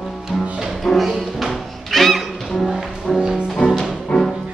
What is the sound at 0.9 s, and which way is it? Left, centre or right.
Music, centre.